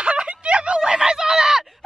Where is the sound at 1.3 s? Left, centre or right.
Centre.